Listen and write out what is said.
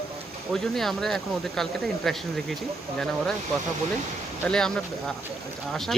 ওই জন্যই আমরা এখন ওদের কালকে একটা ইন্টারাকশন রেখেছি, যেন ওরা কথা বলে। তাহলে আমরা আশা।